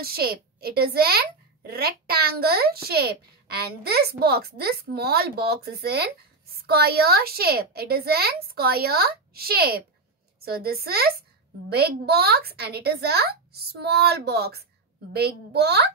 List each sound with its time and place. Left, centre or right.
0.0 s a woman's voice: right